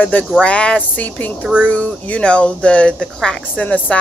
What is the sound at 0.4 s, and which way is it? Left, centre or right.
A woman's voice, left.